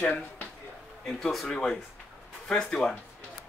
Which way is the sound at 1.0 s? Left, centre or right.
Centre.